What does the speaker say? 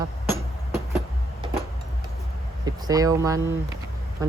10 เซลล์มัน